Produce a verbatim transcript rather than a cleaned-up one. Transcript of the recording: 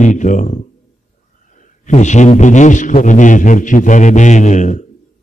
Che ci impediscono di esercitare bene.